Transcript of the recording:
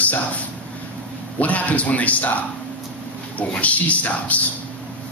Herself. What happens when they stop? Or when she stops?